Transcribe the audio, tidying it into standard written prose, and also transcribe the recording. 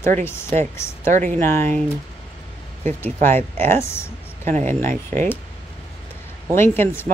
36, 39, 55S. It's kind of in nice shape. Lincoln.